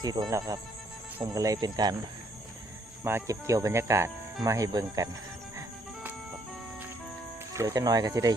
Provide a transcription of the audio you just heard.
ที่โดนแล้วครับ ผมก็เลยเป็นการ มาเก็บเกี่ยวบรรยากาศมาให้เบิ่งกัน ครับ เดี๋ยวจะน้อยก็จะได้